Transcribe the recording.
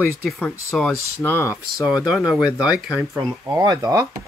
These different size snarfs, so I don't know where they came from either.